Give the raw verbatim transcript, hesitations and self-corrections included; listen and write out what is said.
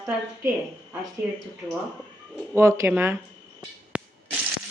வச்சுட்டு அரிசி வச்சு விட்ருவோம். ஓகேம்மா.